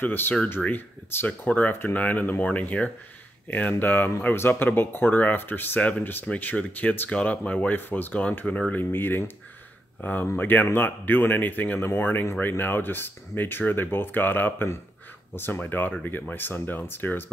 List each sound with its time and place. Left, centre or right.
0.0 s speech: left
10.2 s speech: left